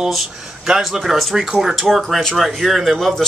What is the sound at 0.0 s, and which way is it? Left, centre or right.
Speech, centre.